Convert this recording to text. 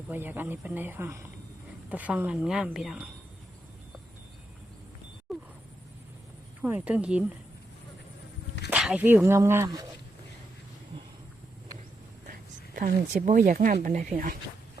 บ่อยากอันนี้เป็นไดฟัง แต่ฟังนั้นงามพี่น้อง ห้อยตั้งหิน ถ่ายวิวงามๆ ทางนี้สิบ่อยากงามปานใดพี่น้อง